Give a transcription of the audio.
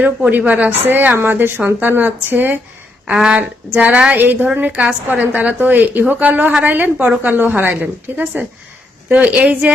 পরিবার আছে, আমাদের সন্তান আছে। আর যারা এই ধরনের কাজ করেন তারা তো ইহকালও হারাইলেন, পরকালও হারাইলেন, ঠিক আছে? তো এই যে।